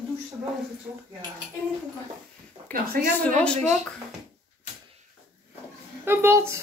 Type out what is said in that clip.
Douche erboven toch? Ja. Ik moet poepen. Kijk, dit is de wasbak. Een bad.